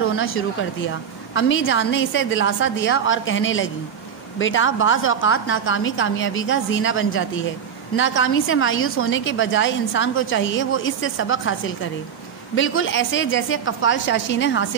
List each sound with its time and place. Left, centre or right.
0.0 s a woman's voice: left